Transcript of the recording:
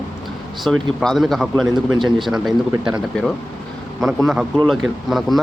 So వీటికి ప్రాథమిక హక్కులను ఎందుకు మెన్షన్ చేశారంటే, ఎందుకు పెట్టారంటే పేరు, మనకున్న హక్కులలోకి మనకున్న.